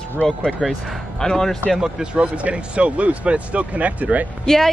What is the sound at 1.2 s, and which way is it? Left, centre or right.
Speech, centre.